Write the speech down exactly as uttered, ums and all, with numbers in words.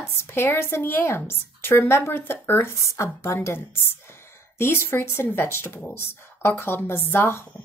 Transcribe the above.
Pears, and yams to remember the earth's abundance. These fruits and vegetables are called mazao.